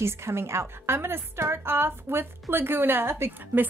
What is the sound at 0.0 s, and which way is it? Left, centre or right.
A woman's voice, right.